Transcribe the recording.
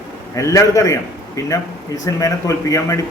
എല്ലാവർക്കും അറിയാം. പിന്നെ ഈ സിനിമേനെ തോൽപ്പിക്കാൻ വേണ്ടി.